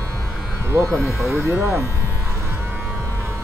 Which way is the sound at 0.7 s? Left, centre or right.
Right.